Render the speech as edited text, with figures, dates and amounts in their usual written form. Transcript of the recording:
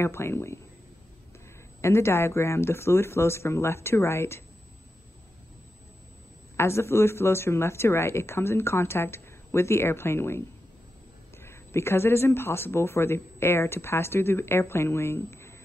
Airplane wing. In the diagram, the fluid flows from left to right. As the fluid flows from left to right, it comes in contact with the airplane wing. Because it is impossible for the air to pass through the airplane wing,